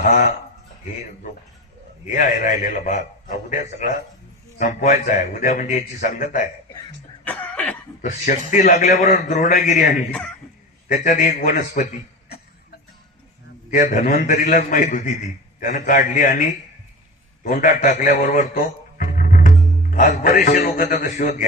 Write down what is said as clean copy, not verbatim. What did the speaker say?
हा हे जो हे आहे राहिलेला भाग, हा उद्या सगळा संपवायचा आहे. उद्या म्हणजे याची सांगत आहे. तर शक्ती लागल्याबरोबर द्रोणागिरी आणली, त्याच्यात एक वनस्पती त्या धन्वंतरीलाच माहित होती, ती त्यानं काढली आणि तोंडात टाकल्याबरोबर तो आज बरेचसे लोक त्याचा शोध घ्या.